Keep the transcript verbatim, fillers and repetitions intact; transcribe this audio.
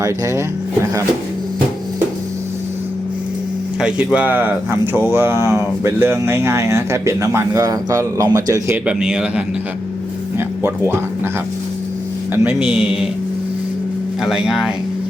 ายแท้นะครับ ใครคิดว่าทำโช้คก็เป็นเรื่องง่ายๆนะแค่เปลี่ยนน้ำมันก็ก็ลองมาเจอเคสแบบนี้ก็แล้วกันนะครับ เนี่ยปวดหัวนะครับ มันไม่มี อะไรง่าย